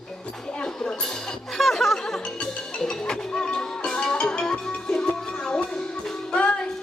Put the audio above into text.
ไม่ได้แอบกูหรอก เสียบัวขาวเว้ย เฮ้ย